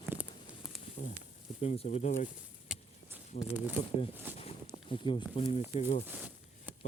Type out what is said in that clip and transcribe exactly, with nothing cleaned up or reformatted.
Kopiemy sobie dołek. Może wykopię jakiegoś poniemieckiego.